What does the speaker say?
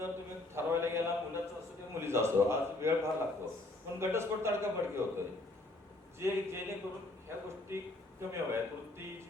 जर तुम्ही ठरवायला गेला, मुलाचा असो किंवा मुलीचा असो, आज वेळ फार लागतो, पण घटस्फोट तडकाफडकी होतोय, जेणेकरून ह्या गोष्टी कमी व्हाव्यात. वृत्ती.